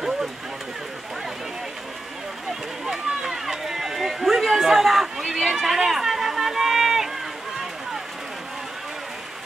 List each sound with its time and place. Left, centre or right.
2.8 s run: centre